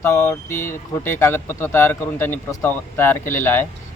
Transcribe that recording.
प्रस्तावावरती खोटे कागदपत्र तयार करून त्यांनी प्रस्ताव तयार केलेला आहे.